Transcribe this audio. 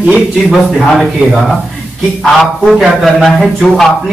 एक चीज बस ध्यान रखिएगा कि आपको क्या करना है, जो आपने।